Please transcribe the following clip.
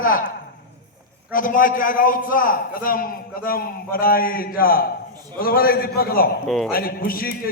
कदमाच्या गावचा कदम कदम बढाये जा. बरोबर आहे दीपकराव? हो. आणि खुशी के.